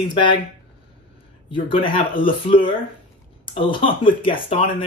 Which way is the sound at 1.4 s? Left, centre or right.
Centre.